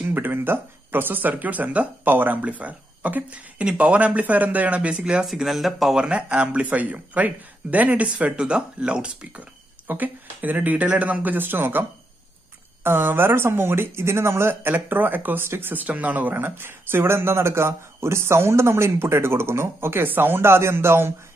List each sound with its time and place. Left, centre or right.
0.0 s speech: right
5.2 s speech: centre
5.9 s speech: centre
9.8 s speech: right
12.8 s speech: right